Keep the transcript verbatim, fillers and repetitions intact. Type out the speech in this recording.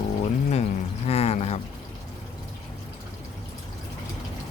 ศูนย์หนึ่งห้านะครับ